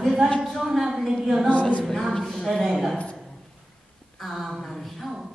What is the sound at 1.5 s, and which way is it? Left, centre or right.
Speech, left.